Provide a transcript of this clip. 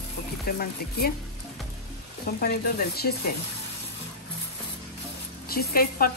Un poquito de mantequilla. Son panitos del Cheesecake. Cheesecake.